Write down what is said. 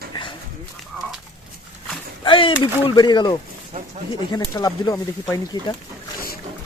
এই বিপুল বেরিয়ে গেল। দেখি, এখানে একটা লাভ দিল, আমি দেখি পাইনি কি এটা।